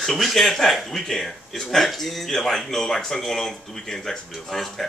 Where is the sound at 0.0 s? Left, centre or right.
Centre.